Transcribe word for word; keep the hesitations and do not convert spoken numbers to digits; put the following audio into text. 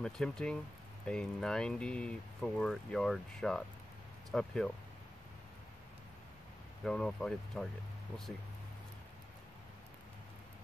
I'm attempting a ninety-four yard shot. It's uphill. Don't know if I'll hit the target. We'll see.